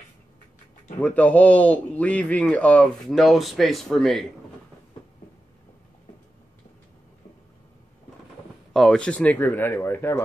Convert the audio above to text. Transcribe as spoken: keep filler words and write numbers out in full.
With the whole leaving of no space for me. Oh, it's just Nick Ribbon anyway. Never mind.